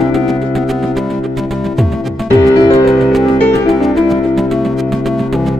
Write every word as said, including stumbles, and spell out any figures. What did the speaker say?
(no speech)